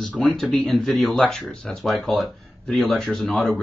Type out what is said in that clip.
Is going to be in video lectures. That's why I call it video lectures and.